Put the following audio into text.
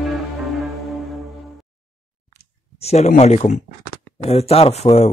السلام عليكم. تعرف.